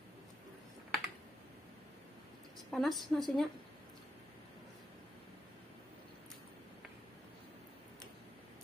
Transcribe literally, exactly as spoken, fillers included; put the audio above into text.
Panas nasinya.